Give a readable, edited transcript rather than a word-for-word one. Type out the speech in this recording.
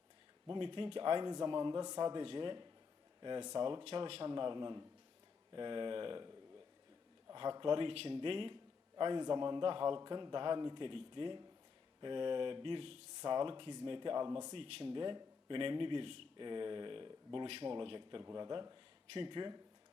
Bu miting aynı zamanda sadece sağlık çalışanlarının hakları için değil, aynı zamanda halkın daha nitelikli bir sağlık hizmeti alması için de önemli bir buluşma olacaktır burada. Çünkü